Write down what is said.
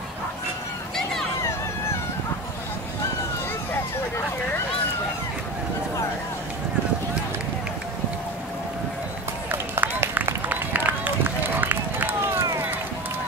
There's that border here.